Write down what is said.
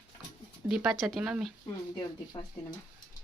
ದೀಪ ಹಚ್ಚತಿ mummy? ಹ್ಞೂ, ದೇವ್ರ ದೀಪ ಹಚ್ತೀನಮ್ಮ.